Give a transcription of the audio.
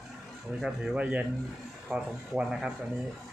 นี่ก็ถือว่าเย็นพอสมควรนะครับตอนนี้